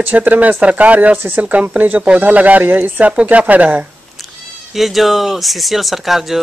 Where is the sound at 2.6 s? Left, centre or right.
Right.